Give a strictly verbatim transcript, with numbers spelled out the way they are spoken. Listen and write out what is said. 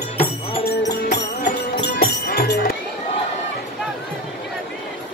Hare Rama, Hare.